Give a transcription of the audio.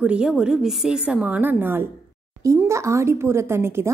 ஒரு விசேஷமான நாள். இந்த ஆடிப்பூரத்தன்னைக்கு தான்.